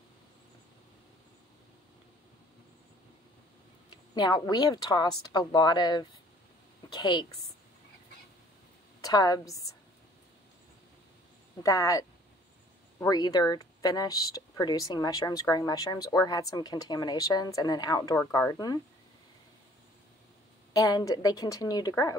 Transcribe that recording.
Now, we have tossed a lot of cakes, tubs that were either finished producing mushrooms, growing mushrooms, or had some contaminations in an outdoor garden, and they continued to grow.